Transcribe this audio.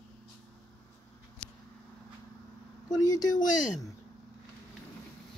What are you doing?